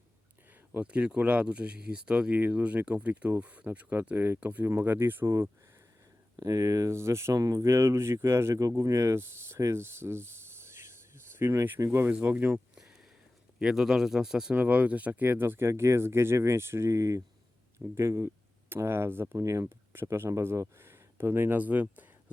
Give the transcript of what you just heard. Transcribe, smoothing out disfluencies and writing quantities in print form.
Od kilku lat uczę się historii różnych konfliktów, na przykład konflikt w Mogadiszu. Zresztą wielu ludzi kojarzy go głównie z filmem Śmigłowiec w ogniu. Ja dodam, że tam stacjonowały też takie jednostki jak GSG-9, czyli G, a, zapomniałem, przepraszam bardzo, pełnej nazwy.